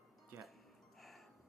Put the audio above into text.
Yeah.